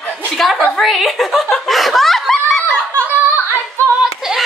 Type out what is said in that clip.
She got it for free. No, I bought it.